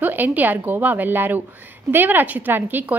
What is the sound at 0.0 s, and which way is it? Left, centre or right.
A woman's voice, right.